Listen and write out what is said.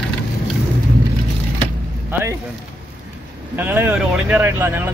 Hi, ഞങ്ങൾ ഒരു all India റൈഡിലാണ്. ഞങ്ങൾ.